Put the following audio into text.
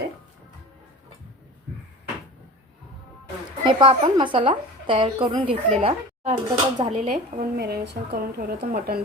हे पहा, आपण मसाला तयार करून घेतलेला. अर्धा तास झालेला आहे. आपण मॅरिनेशन करून ठेवलं होतं मटण.